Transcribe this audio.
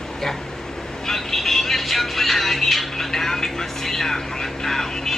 Yeah. Mag-iingat ka palagi at madami pa sila mga taong di.